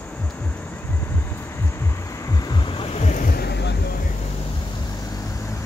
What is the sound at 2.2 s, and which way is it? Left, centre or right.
Vehicle, left.